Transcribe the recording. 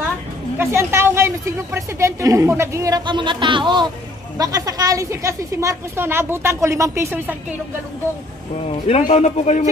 Kasi ang tao ngayon, sino presidente mo po, naghihirap ang mga tao. Baka sakali si Marcos no, naabutan ko 5 piso isang kilong galunggong. Wow. Ilang taon na po kayo?